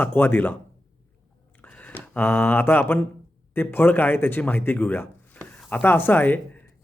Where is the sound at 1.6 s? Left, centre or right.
Left.